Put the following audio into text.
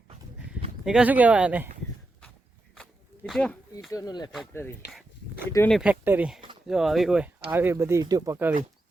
નિકા, શું કહેવાય એને? ઈટો. ઈટોનું લે ફેક્ટરી. ઈટોની ફેક્ટરી. જો આવી હોય, આવી બધી ઈટો પકાવી.